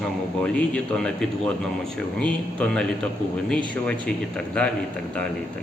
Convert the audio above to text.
Боліді, то на підводному човні, то на літаку винищувачі і так далі, і так далі, і так.